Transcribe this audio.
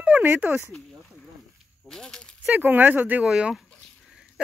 bonitos. Sí, ya están grandes. ¿Con esos? Sí, con esos digo yo.